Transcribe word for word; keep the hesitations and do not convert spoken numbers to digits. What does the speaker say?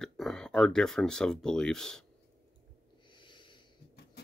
Our difference of beliefs.